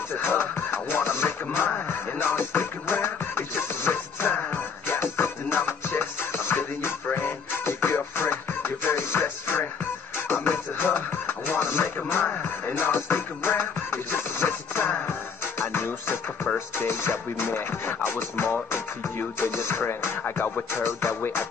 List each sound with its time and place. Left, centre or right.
0.2 s music: left